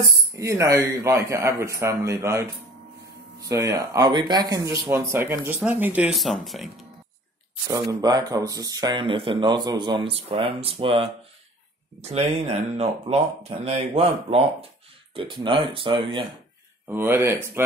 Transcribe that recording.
You know, like your average family load. So yeah, I'll be back in just 1 second. Just let me do something. Going back, I was just checking if the nozzles on the Sprams were clean and not blocked, and they weren't blocked. Good to know. So yeah, I've already explained.